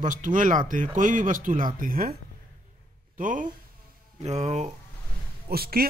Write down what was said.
वस्तुएं लाते हैं, कोई भी वस्तु लाते हैं, तो उसके।